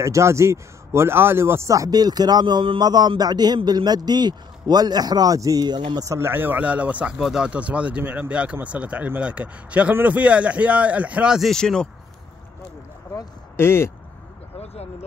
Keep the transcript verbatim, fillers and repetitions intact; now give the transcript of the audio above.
الإعجاز والآل والصحب الكرام ومن مضى من بعدهم بالمد والإحراز. اللهم صل عليه وعلى آله وصحبه وذات وصفات جميع الأنبياء كما صلت على الملائكة. شيخ المنوفية، الأحياء الإحرازي شنو؟ الإحراز؟ إيه الإحراز يعني.